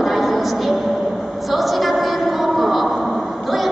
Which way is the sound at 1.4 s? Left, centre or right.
Centre.